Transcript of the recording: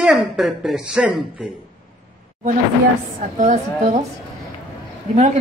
Siempre presente. Buenos días a todas y todos. Primero que